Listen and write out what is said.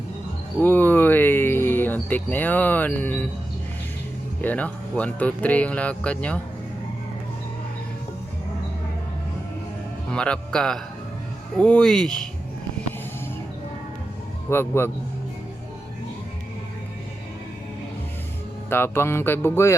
Uy, muntik na yun. Yan o, 1, 2, 3 yung lakad nyo. Humarap ka. Uy! Wag, wag. Tapang kay Bugoy.